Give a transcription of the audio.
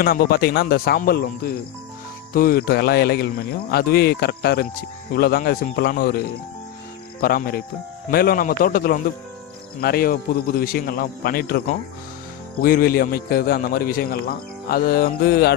நம்ம பார்த்திங்கன்னா அந்த சாம்பல் வந்து தூவி விட்டோம் எல்லா இலைகள் மேலேயும், அதுவே கரெக்டாக இருந்துச்சு. இவ்வளோதாங்க சிம்பிளான ஒரு பராமரிப்பு. மேலும் நம்ம தோட்டத்தில் வந்து நிறைய புது புது விஷயங்கள்லாம் பண்ணிகிட்ருக்கோம். உயிர்வேலி அமைக்கிறது அந்த மாதிரி விஷயங்கள்லாம் அதை வந்து.